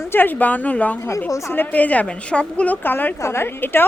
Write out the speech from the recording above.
50-52 long হবে, হোলসেলে পেয়ে যাবেন। সবগুলো কালার এটাও।